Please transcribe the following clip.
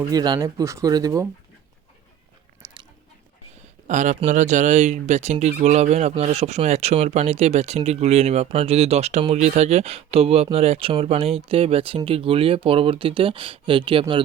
মুরগির রানে পুশ করে দিব। আর আপনারা যারা এই ভ্যাকসিনটি গোলাবেন, আপনারা সবসময় 100 ml পানিতে ভ্যাকসিনটি গুলিয়ে নেবেন। আপনার যদি 10টা মুরগি থাকে, তবু আপনারা 100 ml পানিতে ভ্যাকসিনটি গুলিয়ে পরবর্তীতে এটি আপনারা।